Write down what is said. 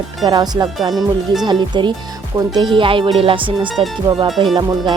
करावाच लागतो. आणि मुलगी झाली तरी कोणतेही आईवडील असे नसतात की बाबा पहिला मुलगा.